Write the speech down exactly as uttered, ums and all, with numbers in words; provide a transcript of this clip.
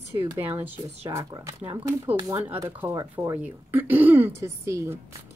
To balance your chakra. Now I'm going to put one other card for you to see.